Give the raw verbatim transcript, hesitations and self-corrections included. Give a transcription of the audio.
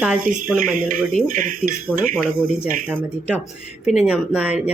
കാൽ ടീസ്പൂൺ മഞ്ഞൾപ്പൊടിയും ഒരു ടീസ്പൂണ് മുളക് പൊടിയും ചേർത്താൽ മതി കേട്ടോ. പിന്നെ ഞാൻ.